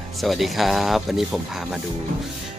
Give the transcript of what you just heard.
สวัสดีครับ วันนี้ผมพามาดู